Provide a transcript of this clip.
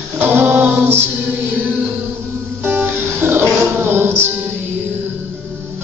All to you, all to you.